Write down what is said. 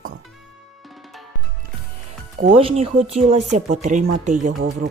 Кожній хотілося потримати його в руках.